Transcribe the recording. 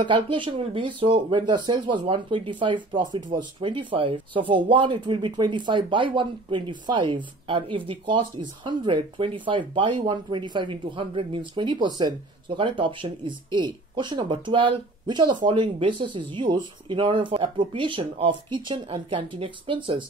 The calculation will be, so when the sales was 125, profit was 25. So for 1, it will be 25 by 125. And if the cost is 100, 25 by 125 into 100 means 20%. So the correct option is A. Question number 12. Which of the following basis is used in order for appropriation of kitchen and canteen expenses?